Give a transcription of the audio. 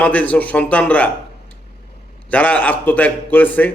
আমাদের সব সন্তানরা যারা আত্মত্যাগ করেছে।